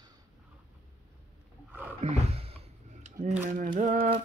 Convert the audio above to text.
Cleaning it up.